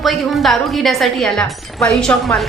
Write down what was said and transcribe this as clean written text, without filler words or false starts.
रुपये घेऊन दारू घेण्यासाठी आला. वाईन शॉप मालक.